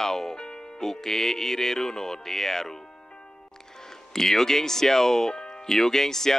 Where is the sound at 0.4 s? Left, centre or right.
Centre.